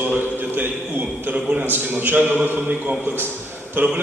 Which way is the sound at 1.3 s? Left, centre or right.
Right.